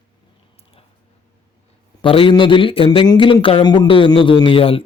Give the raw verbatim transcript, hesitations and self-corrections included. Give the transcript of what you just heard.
പറയുന്നതിൽ എന്തെങ്കിലും കഴമ്പുണ്ട് എന്ന് തോന്നിയാൽ.